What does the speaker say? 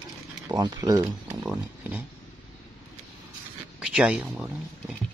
ពណ៌ភ្លើងបងប្អូនឃើញទេខ្ចីបងប្អូន។